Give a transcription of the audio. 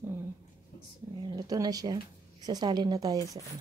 Ayan, luto na siya. Sasalin na tayo sa ano.